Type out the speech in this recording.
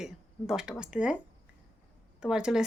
10টা বাজতে যায়। তো বাড়ি চলে।